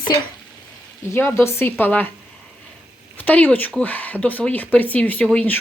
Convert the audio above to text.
Я досипала в тарілочку до своїх перців і всього іншого.